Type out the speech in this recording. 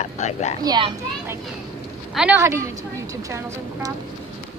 Like that. Yeah, like I know how to use YouTube channels and crap.